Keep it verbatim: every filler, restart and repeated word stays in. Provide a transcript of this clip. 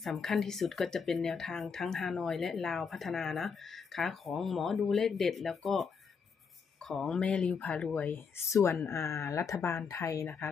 สำคัญที่สุดก็จะเป็นแนวทางทั้งฮานอยและลาวพัฒนานะคะของหมอดูเลขเด็ดแล้วก็ ของแม่ริวพารวย ส่วนอ่ารัฐบาลไทยนะคะ